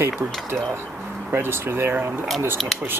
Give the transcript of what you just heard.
Tapered register there. I'm just going to push